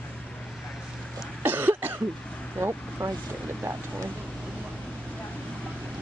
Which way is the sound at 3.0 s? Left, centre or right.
Right.